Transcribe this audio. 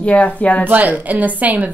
Yeah, that's true. But in the same